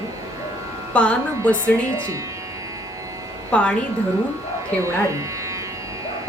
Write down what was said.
पान बसणीची, पाणी धरून ठेवणारी.